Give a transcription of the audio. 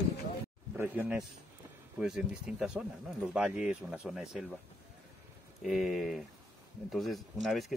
Regiones, pues en distintas zonas, ¿no? En los valles o en la zona de selva. Entonces, una vez que